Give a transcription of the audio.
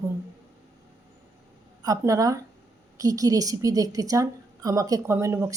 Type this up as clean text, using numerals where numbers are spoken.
আপনারা কি কি রেসিপি দেখতে চান আমাকে কমেন্ট বক্সে।